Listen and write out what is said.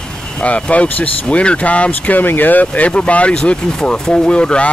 Folks, this winter time's coming up. Everybody's looking for a four-wheel drive.